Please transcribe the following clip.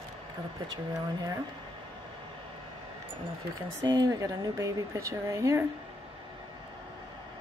Got a picture going here. I don't know if you can see, we got a new baby picture right here.